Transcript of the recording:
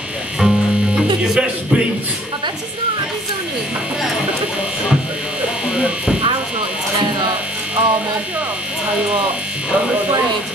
Your best beat. I bet it's not had his onion. I was naughty today though. Oh, Mum, tell you what, when we played.